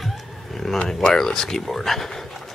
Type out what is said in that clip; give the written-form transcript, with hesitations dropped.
And my wireless keyboard.